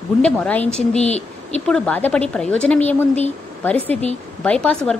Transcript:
గుండె మొరాయించింది. ఇప్పుడు బాధపడి ప్రయోజనం ఏముంది? పరిస్థితి బైపాస్.